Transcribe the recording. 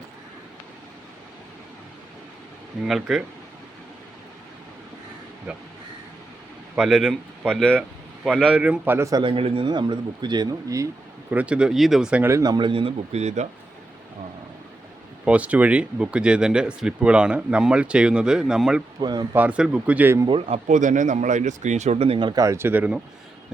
നിങ്ങൾക്ക് ഇതാ പലരും പല സ്ഥലങ്ങളിൽ നിന്ന് നമ്മളിത് ബുക്ക് ചെയ്യുന്നു. ഈ ദിവസങ്ങളിൽ നമ്മളിൽ നിന്ന് ബുക്ക് ചെയ്ത പോസ്റ്റ് വഴി ബുക്ക് ചെയ്തതിന്റെ സ്ലിപ്പുകളാണ് നമ്മൾ ചെയ്യുന്നത്. നമ്മൾ പാർസൽ ബുക്ക് ചെയ്യുമ്പോൾ അപ്പോൾ തന്നെ നമ്മളതിന്റെ സ്ക്രീൻഷോട്ട് നിങ്ങൾക്ക് അയച്ചു തരുന്നു.